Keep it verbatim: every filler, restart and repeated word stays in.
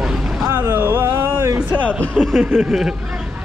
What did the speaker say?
Aduh, wah, sehat.